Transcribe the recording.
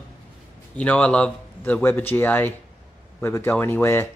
You know I love the Weber GA, Weber Go Anywhere.